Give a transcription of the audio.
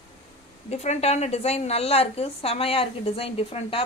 டிஃப்ரெண்ட்டான டிசைன் நல்லா இருக்குது, செமையாக இருக்குது டிசைன் டிஃப்ரெண்ட்டாக.